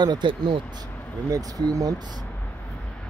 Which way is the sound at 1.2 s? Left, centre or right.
Right.